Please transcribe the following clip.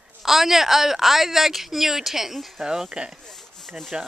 Honor of Isaac Newton. Okay. Good job.